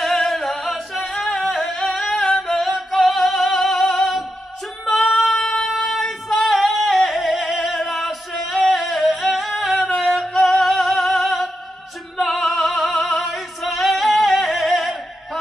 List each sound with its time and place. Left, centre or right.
0.0 s singing: centre
1.1 s singing: centre
5.4 s a sound: centre
6.0 s yodeling: centre
7.6 s singing: centre
10.0 s music: centre
13.3 s singing: centre